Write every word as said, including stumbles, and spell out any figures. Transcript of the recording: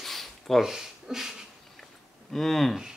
Prost. Mm.